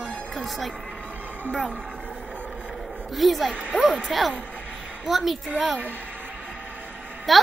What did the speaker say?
Because, like, bro. He's like, oh, a tail. Let me throw. That